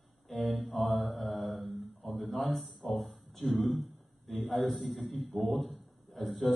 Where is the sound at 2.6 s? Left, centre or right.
Right.